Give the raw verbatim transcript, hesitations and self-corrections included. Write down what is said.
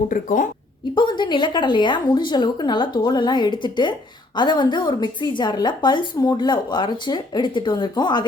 போட்டிருக்கோம். இப்போ வந்து நிலக்கடலையை முடிஞ்ச அளவுக்கு நல்லா தோலெல்லாம் எடுத்துட்டு அதை வந்து ஒரு மிக்சி ஜாரில் பல்ஸ் மோடில் அரைச்சி எடுத்துகிட்டு வந்திருக்கோம். அதே.